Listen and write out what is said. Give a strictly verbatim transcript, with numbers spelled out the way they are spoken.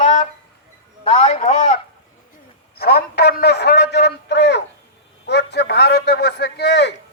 দায়ভার সম্পূর্ণ ষড়যন্ত্র করছে ভারতে বসে কে?